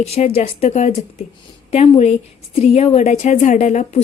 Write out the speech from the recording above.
पेक्षा जास्त काळ जगते. त्यामुळे स्त्रिया वडाच्या झाडाला.